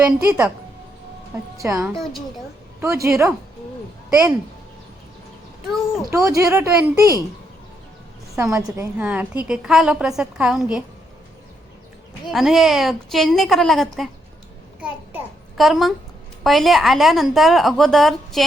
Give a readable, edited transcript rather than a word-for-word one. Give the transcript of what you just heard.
20 तक. अच्छा. 20. 20 10. 2. 20 20, समझ गए. हां, ठीक आहे. खा लो प्रसाद, खाऊन घे. आणि हे चेंज नाही करायला लागत काय? कर मग. पहिले आल्यानंतर अगोदर चेंज.